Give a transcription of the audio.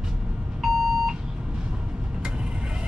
(no speech)